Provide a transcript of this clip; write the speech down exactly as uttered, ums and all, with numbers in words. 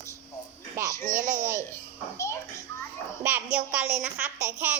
แบบนี้เลย แบบเดียวกันเลยนะครับ แต่แค่